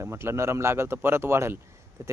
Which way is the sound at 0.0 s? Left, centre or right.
Right.